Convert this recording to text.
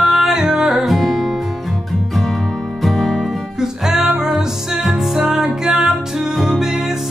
'Cause ever since I got to be